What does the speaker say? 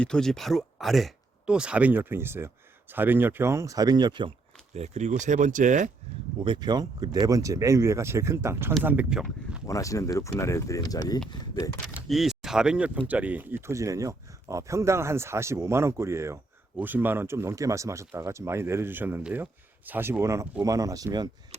이 토지 바로 아래 또 410평이 있어요. 410평, 410평. 네, 그리고 세 번째 500평, 그리고 네 번째 맨 위에가 제일 큰 땅 1300평. 원하시는 대로 분할해 드리는 자리. 네, 이 410평짜리 이 토지는요, 평당 한 45만 원꼴이에요. 50만 원 좀 넘게 말씀하셨다가 좀 많이 내려주셨는데요. 45만 원 하시면